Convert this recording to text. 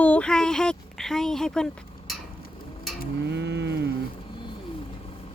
ให้เพื่อน